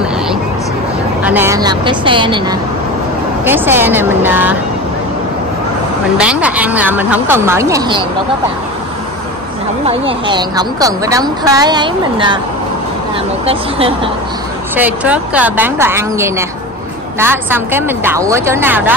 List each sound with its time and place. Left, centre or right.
1.2 s a woman's voice: centre
6.1 s speech: centre
9.8 s a woman's voice: centre
13.5 s a woman's voice: centre
14.8 s speech: centre